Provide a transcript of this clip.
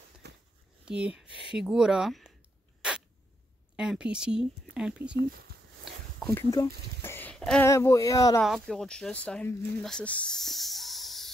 Die Figur da. NPC, NPC, Computer. Wo er da abgerutscht ist, da hinten. Das ist.